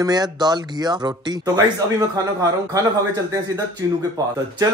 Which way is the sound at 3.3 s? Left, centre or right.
Centre.